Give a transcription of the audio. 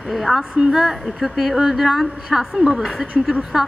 Aslında köpeği öldüren şahsın babası. Çünkü ruhsat